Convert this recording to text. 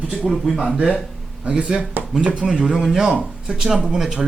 부채꼴을 보이면 안 돼. 알겠어요? 문제 푸는 요령은요. 색칠한 부분에.